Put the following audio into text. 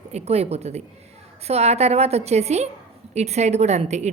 ఎక్కువైపోతుంది. సో ఆ తర్వాత వచ్చేసి ఇటు సైడ్ కూడా అంతే.